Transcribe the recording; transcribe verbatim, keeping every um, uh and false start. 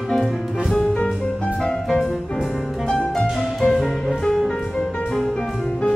(no speech)